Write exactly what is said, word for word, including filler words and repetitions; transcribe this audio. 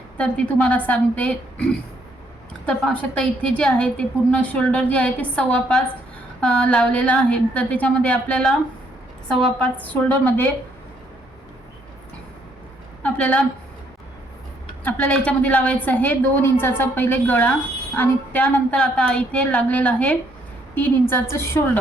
तर ती तुम्हाला सांगते. तर पाहू शकता, इथे जे आहे ते पूर्ण शोल्डर जे आहे ते सव्वा पाच लावलेलं आहे. तर त्याच्यामध्ये आपल्याला सव्वा पाच शोल्डरमध्ये आपल्याला आपल्याला याच्यामध्ये लावायचं आहे दोन इंचाचा पहिले गळा आणि त्यानंतर आता इथे लागलेला आहे तीन इंचाचं शोल्डर.